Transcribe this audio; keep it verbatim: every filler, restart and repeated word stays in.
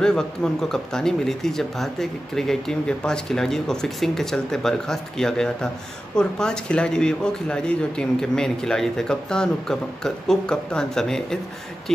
वक्त में उनको कप्तानी मिली थी जब भारतीय क्रिकेट टीम के पांच खिलाड़ियों को फिक्सिंग के चलते बर्खास्त किया गया था और पांच खिलाड़ी भी वो खिलाड़ी जो टीम के मेन खिलाड़ी थे, कप्तान, उप उप कप्तान समेत।